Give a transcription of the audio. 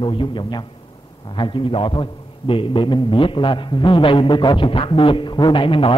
Nội dung giống nhau, hàng chỉ đó thôi, để mình biết là vì vậy mới có sự khác biệt. Hồi nãy mình nói.